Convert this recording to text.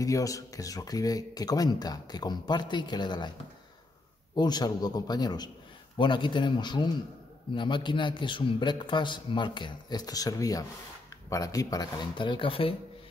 Vídeos, que se suscribe, que comenta, que comparte y que le da like. Un saludo, compañeros. Bueno, aquí tenemos una máquina que es un Breakfast Maker. Esto servía para aquí, para calentar el café.